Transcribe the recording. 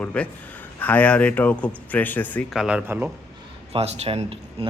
করবে। হায়ার, এটাও খুব fresh AC, colour ভালো, ফার্স্ট হ্যান্ড।